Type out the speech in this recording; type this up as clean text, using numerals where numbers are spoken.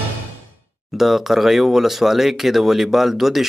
د قرغیو ولسوالۍ کې د ولیبال 32.